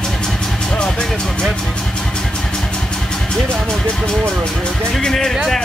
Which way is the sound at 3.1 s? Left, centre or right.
Centre.